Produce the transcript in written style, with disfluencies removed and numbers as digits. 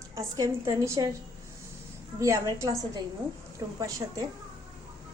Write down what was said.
আজকে আমি তানিশার ব্যায়ামের ক্লাসে যাইমু টুম্পার সাথে।